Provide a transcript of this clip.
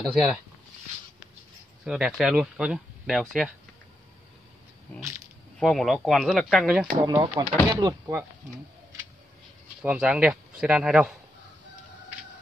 Xe này rất là đẹp xe luôn các bác nhé, đẹp xe. Form của nó còn rất là căng nhé, form nó còn căng nét luôn các bạn. Form dáng đẹp, sedan hai đầu.